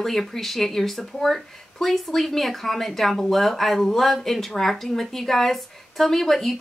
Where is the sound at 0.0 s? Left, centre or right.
Centre.